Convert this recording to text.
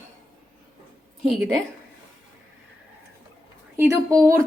ಹೀಗಿದೆ ಇದು ಪೂರ್ತಿ.